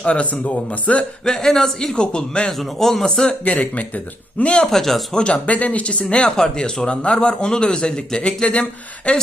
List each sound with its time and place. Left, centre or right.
0.0 s speech: left
1.2 s a man's voice: centre
2.0 s a man's voice: left
2.5 s a man's voice: centre
3.6 s speech: left
4.7 s a man's voice: centre
5.1 s a man's voice: left